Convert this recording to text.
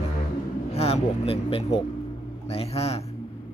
5บวก1เป็น6ไหน5